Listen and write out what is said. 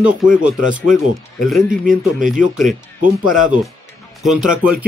Juego tras juego el rendimiento mediocre comparado contra cualquier